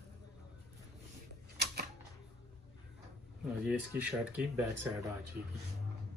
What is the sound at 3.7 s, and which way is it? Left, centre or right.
Speech, centre.